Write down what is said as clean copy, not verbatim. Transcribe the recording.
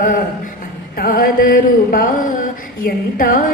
ಅಂತಾದರೂ ಬಾ ಎಂತ.